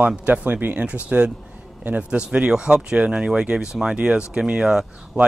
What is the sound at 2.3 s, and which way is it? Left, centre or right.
Speech, centre.